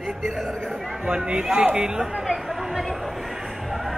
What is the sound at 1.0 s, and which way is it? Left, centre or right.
Speech, centre.